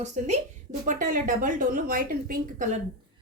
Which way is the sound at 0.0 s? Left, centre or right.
Right.